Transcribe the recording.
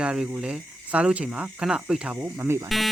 တွေကိုလည်းစာလုပ်ချိန်မှာခဏပိတ်ထားဖို့မမေ့ပါနဲ့။